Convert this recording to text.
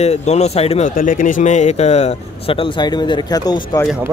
दोनों साइड में होता है, लेकिन इसमें एक शटल साइड में दे रखा है, तो उसका यहाँ पर।